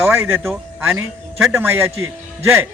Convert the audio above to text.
गवाही देतो आणि छठ मैयाची जय.